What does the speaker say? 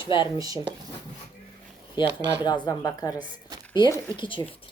Vermişim. Fiyatına birazdan bakarız. Bir, iki çift.